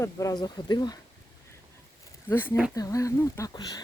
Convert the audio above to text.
Два рази ходила засняти, але ну також.